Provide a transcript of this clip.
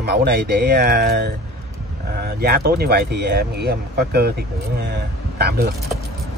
Mẫu này để giá tốt như vậy thì em nghĩ khóa cơ thì cũng tạm được.